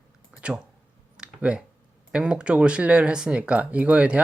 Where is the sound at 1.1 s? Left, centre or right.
Centre.